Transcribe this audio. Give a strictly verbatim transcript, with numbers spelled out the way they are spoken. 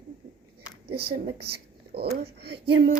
Desemek olur. yirmi.